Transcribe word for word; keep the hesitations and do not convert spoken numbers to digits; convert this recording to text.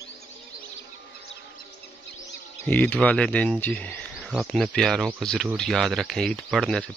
ईद वाले दिन जी अपने प्यारों को ज़रूर याद रखें। ईद पढ़ने से।